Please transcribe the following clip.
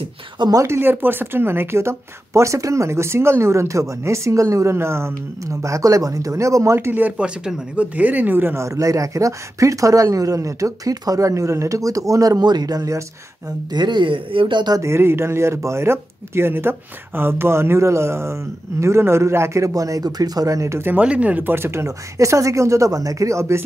अब मल्टिलेयर पर्सेप्ट्रोन भनेको के हो त? पर्सेप्ट्रोन भनेको सिङ्गल न्युरोन थियो भने, सिङ्गल न्युरोन भएकोलाई भनिन्थ्यो भने, अब मल्टिलेयर पर्सेप्ट्रोन भनेको धेरै न्युरोनहरूलाई राखेर feed forward neural network with one or more hidden layers, धेरै एउटा अथवा धेरै हिडन लेयर भएर के गर्ने त, न्युरोनहरू राखेर बनाएको feed forward network चाहिँ मल्टिलेयर पर्सेप्ट्रोन हो। यसमा चाहिँ के हुन्छ त भन्दाखेरि अभियसली।